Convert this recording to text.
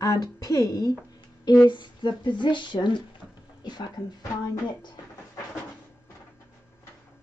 And P is the position, if I can find it.